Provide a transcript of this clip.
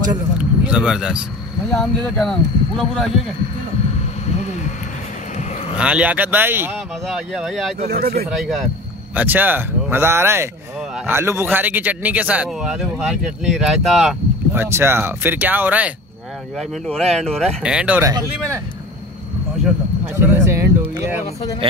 जबरदस्त। भैया आम दे दे, क्या नाम पूरा पूरा ये क्या? हाँ लियाकत भाई। हाँ, मजा आ गया भाई आज तो मच्छी फ्राई का। अच्छा मजा आ रहा है आलू बुखारे की चटनी के साथ। आलू बुखारे चटनी रायता। अच्छा फिर क्या हो रहा है? एंजॉयमेंट हो रहा है, एंड हो रहा है, एंड हो रहा है। माशाअल्लाह से एंड हो गया।